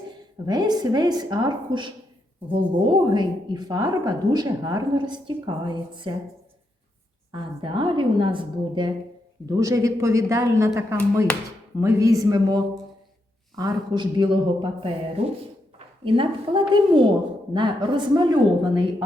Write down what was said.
Весь-весь аркуш вологий, і фарба дуже гарно розтікається. А далі у нас буде дуже відповідальна така мить. Ми візьмемо аркуш білого паперу і надкладемо на розмальований.